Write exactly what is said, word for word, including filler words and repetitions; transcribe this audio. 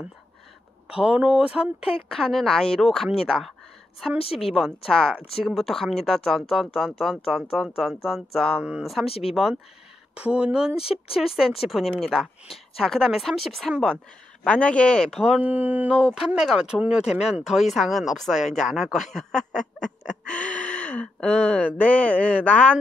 번호 선택하는 아이로 갑니다. 삼십이 번. 자, 지금부터 갑니다. 짠짠짠짠짠짠짠짠짠. 삼십이 번. 분은 십칠 센티미터 분입니다. 자, 그 다음에 삼십삼 번. 만약에 번호 판매가 종료되면 더 이상은 없어요. 이제 안 할 거예요. 어, 네, 난.